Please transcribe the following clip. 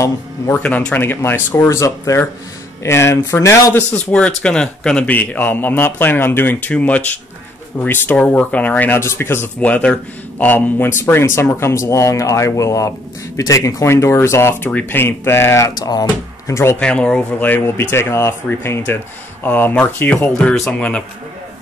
I'm working on trying to get my scores up there. And for now, this is where it's gonna be. I'm not planning on doing too much restore work on it right now just because of weather. When spring and summer comes along, I will be taking coin doors off to repaint that. Control panel overlay will be taken off, repainted. Marquee holders, I'm going to